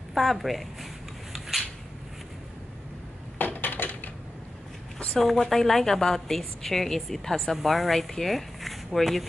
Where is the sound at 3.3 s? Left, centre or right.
Left.